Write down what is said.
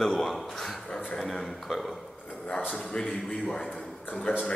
Little while. Okay. I know him quite well. I should really rewind and congratulate.